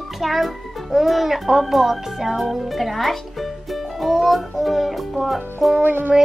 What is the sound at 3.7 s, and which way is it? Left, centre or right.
Music, centre.